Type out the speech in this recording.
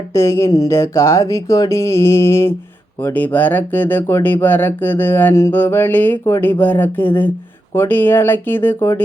காட்டுகின்ற காவி கொடி. கொடி பறக்குது கொடி பறக்குது அன்பு வழி கொடி பறக்குது. கொடி அழைக்குது கொடி.